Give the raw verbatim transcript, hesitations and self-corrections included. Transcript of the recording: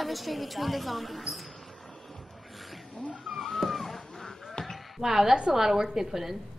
Chemistry between the zombies. Wow, that's a lot of work they put in.